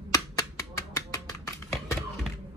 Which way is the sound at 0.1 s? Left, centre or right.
Centre.